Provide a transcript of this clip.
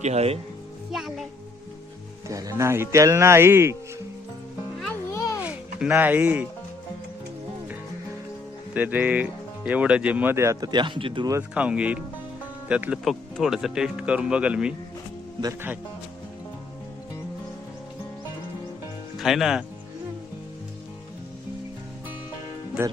की आहे. त्याला नाही, त्याला नाही, नाही. तर ते एवढं जे मध्ये आता ते आमची दुर्वाच खाऊन घेईल. त्यातलं फक्त थोडस टेस्ट करून बघल मी. धर, खाय, खाय ना. धर.